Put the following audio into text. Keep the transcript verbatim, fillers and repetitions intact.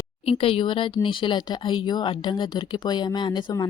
ఇంకా యువరాజ్ నిషిల్ అయితే అయ్యో అడ్డంగా దొరికిపోయామే అనేసి.